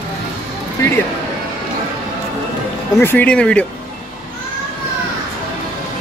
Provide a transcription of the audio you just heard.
Feed ചെയ്യാം. Mummy feed ചെയ്യുന്ന video.